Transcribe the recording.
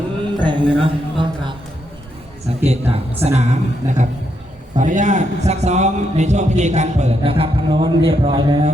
แรงเลยเนาะ ต้อนรับ สังเกตจากสนามนะครับ ขออนุญาตซักซ้อมในช่วงพิธีการเปิดนะครับทางโน้นเรียบร้อยแล้ว